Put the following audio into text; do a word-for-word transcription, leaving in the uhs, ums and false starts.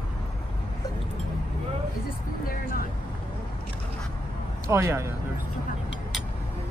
Is this spoon there or not? Oh yeah, yeah. There's.